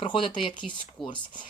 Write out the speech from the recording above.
Проходити якийсь курс.